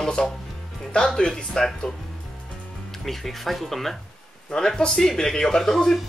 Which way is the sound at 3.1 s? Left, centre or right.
Centre.